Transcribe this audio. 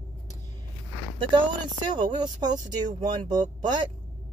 The Gold and Silver. We were supposed to do one book, but